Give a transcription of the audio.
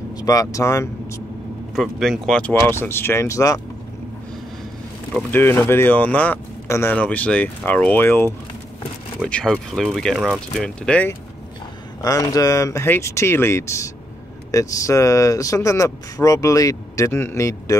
It's about time. It's been quite a while since changed that. Probably doing a video on that, and then obviously our oil, which hopefully we'll be getting around to doing today, and HT leads. It's something that probably didn't need doing.